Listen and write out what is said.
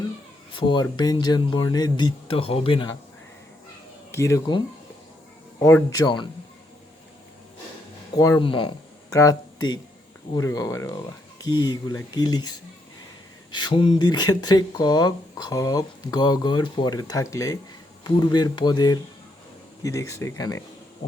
পর ব্যঞ্জন বর্ণে দ্বিত্ব হবে না। কীরকম? অর্জন, কর্ম, কার্তিক। ওরে বাবা রে বাবা, কি এগুলা কি লিখছে? সন্ধির ক্ষেত্রে ক খ গ ঘ পরে থাকলে পূর্বের পদের কি লিখছে এখানে?